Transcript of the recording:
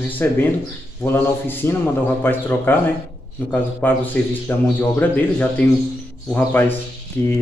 Recebendo, vou lá na oficina, mandar o rapaz trocar, né? No caso, pago o serviço da mão de obra dele. Já tenho o rapaz que